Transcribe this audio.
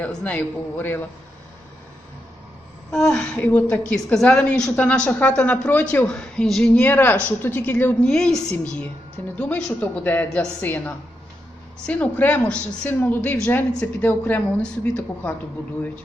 З нею поговорила. Ах, і от такі. Сказали мені, що та наша хата напротив інженера, що то тільки для однієї сім'ї. Ти не думай, що то буде для сина. Син окремо, син молодий, жениться, піде окремо, вони собі таку хату будують.